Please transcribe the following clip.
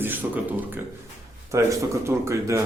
Зі штукатурки. Та як штукатурка йде.